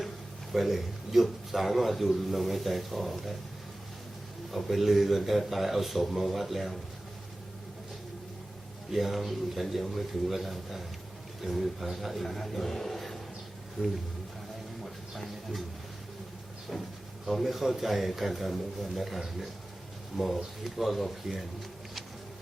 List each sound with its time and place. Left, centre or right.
0.5 s a man's voice: centre
4.5 s a man's voice: centre
8.9 s a man's voice: centre
13.8 s speech: centre
15.1 s a sound: centre
16.7 s a man's voice: centre